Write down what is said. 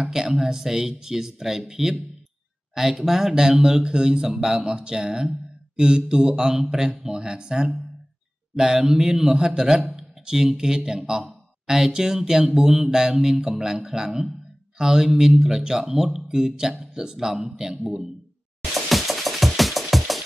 គ្គមហេសីជាស្ត្រីភាព ឯក្បាលដែលមើលឃើញសម្បើមអស្ចារ្យ គឺតួអង្គព្រះមហាក្សត្រ ដែលមានមហិទ្ធិឫទ្ធិជាងគេទាំងអស់ ឯជើងទាំង4ដែលមានកម្លាំងខ្លាំង ហើយមានក្រចកមុត គឺចតុស្ដមទាំង4។